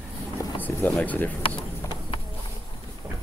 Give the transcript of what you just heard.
See if that makes a difference.